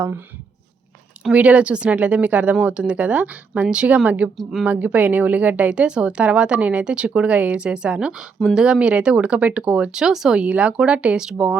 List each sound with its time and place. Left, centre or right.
1.3 s speech: right
10.4 s speech: right